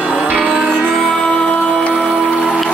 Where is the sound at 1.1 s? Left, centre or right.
Left.